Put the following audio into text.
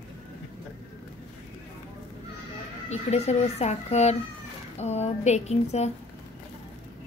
इकडे सर्व साखर, बेकिंगचं.